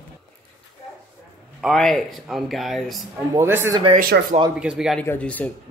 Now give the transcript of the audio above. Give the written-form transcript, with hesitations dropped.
All right, guys. Well, this is a very short vlog because we got to go do some.